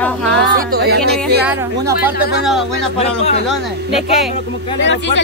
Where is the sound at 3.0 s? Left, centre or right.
Centre.